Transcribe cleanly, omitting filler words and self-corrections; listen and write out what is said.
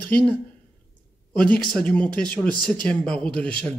Vitrine, Onyx a dû monter sur le septième barreau de l'échelle.